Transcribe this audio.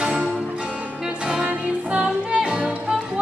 Your sunny someday will come.